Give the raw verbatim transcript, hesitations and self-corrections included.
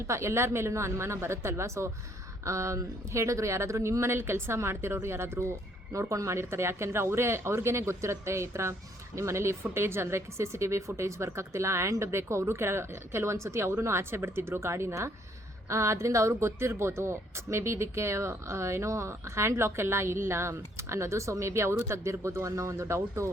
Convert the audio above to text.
ಎಲ್ಲರ ಮೇಲೂ ಅನುಮಾನ ಬರುತ್ತಲ್ವ? ಸೊ ಹೇಳಿದ್ರು, ಯಾರಾದರೂ ನಿಮ್ಮ ಮನೇಲಿ ಕೆಲಸ ಮಾಡ್ತಿರೋರು ಯಾರಾದರೂ ನೋಡ್ಕೊಂಡು ಮಾಡಿರ್ತಾರೆ. ಯಾಕೆಂದರೆ ಅವರೇ ಅವ್ರಿಗೇನೆ ಗೊತ್ತಿರುತ್ತೆ ಈ ಥರ ನಿಮ್ಮ ಮನೇಲಿ ಫುಟೇಜ್, ಅಂದರೆ C C T V footage work ಆಗ್ತಿಲ್ಲ, ಹ್ಯಾಂಡ್ ಬ್ರೇಕು ಅವರು ಕೆಲ ಕೆಲವೊಂದು ಸತಿ ಅವರೂ ಆಚೆ ಬಿಡ್ತಿದ್ರು ಗಾಡಿನ. ಅದರಿಂದ ಅವ್ರಿಗೆ ಗೊತ್ತಿರ್ಬೋದು, ಮೇ ಬಿ ಇದಕ್ಕೆ ಆ, ಏನೋ ಹ್ಯಾಂಡ್ ಲಾಕ್ ಎಲ್ಲ ಇಲ್ಲ ಅನ್ನೋದು. So may be ಅವರು ತೆಗ್ದಿರ್ಬೋದು ಅನ್ನೋ ಒಂದು ಡೌಟು.